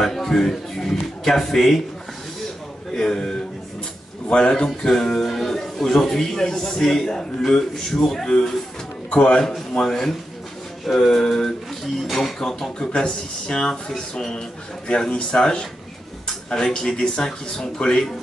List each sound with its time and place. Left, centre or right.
0.0 s a man's voice: centre
2.9 s a man's voice: centre
4.6 s a man's voice: centre
9.1 s a man's voice: left
9.4 s a man's voice: centre
12.7 s a man's voice: centre